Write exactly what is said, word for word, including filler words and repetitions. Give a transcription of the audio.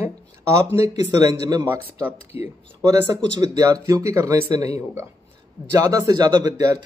आपने किस रेंज में मार्क्स प्राप्त किए। और ऐसा कुछ विद्यार्थियों के करने से नहीं होगा, ज़्यादा से ज़्यादा विद्यार्थी।